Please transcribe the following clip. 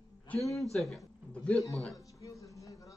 June 2nd, the good month.